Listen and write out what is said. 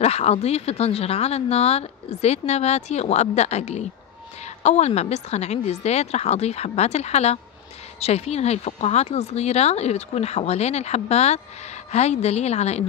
رح أضيف في طنجرة على النار زيت نباتي وأبدأ أقلي. أول ما بيسخن عندي الزيت رح أضيف حبات الحلا. شايفين هاي الفقاعات الصغيرة اللي بتكون حوالين الحبات؟ هاي دليل على إنه.